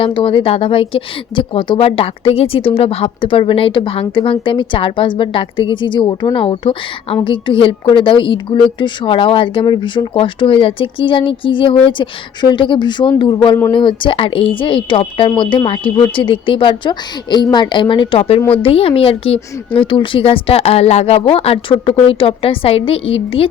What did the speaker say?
তোমাদের দাদাভাইকে যে কতবার ডাকতে গেছি তোমরা ভাবতে পারবে না। এটা ভাঙতে ভাঙতে আমি 4-5 বার ডাকতে গেছি যে ওঠো না ওঠো, আমাকে একটু হেল্প করে দাও, ইটগুলো একটু সরাও, আজকে আমার ভীষণ কষ্ট হয়ে যাচ্ছে। কি জানি কী যে হয়েছে, শরীরটাকে ভীষণ দুর্বল মনে হচ্ছে। আর এই যে এই টবটার মধ্যে মাটি ভরছে দেখতেই পারছো, এই মানে টবের মধ্যেই আমি আর কি তুলসী গাছটা লাগাবো। আর ছোট্ট করে এই টবটার সাইড দিয়ে ইট দিয়ে।